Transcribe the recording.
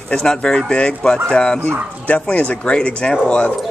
It's not very big, but he definitely is a great example of